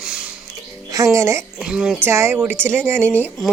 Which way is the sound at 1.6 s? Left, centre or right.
Centre.